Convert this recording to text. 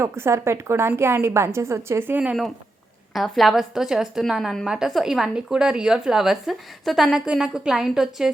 ఒకసారి పెట్టుకోవడానికి. అండ్ ఈ బంచెస్ వచ్చేసి నేను ఫ్లవర్స్తో చేస్తున్నాను అనమాట. సో ఇవన్నీ కూడా real flowers. So తనకు నాకు క్లయింట్ వచ్చేసి.